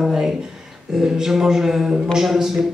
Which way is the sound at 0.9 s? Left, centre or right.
Centre.